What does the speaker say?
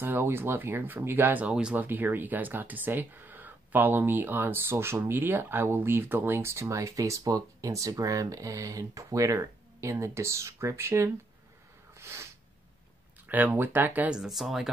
I always love hearing from you guys. I always love to hear what you guys got to say. Follow me on social media. I will leave the links to my Facebook, Instagram, and Twitter in the description. And with that, guys, that's all I got.